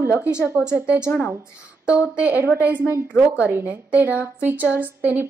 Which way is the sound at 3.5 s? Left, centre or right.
Right.